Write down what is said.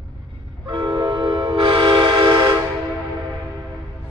(no speech)